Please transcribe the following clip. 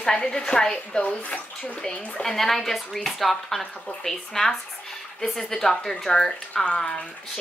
Decided to try those two things, and then I just restocked on a couple face masks. This is the Dr. Jart.